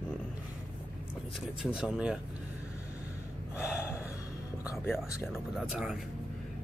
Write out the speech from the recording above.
It's insomnia. I can't be arsed getting up at that time.